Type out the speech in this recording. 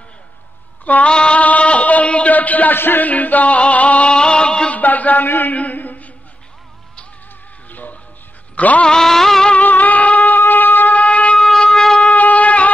Qah 14 yaşında qız bəzənir. Qah.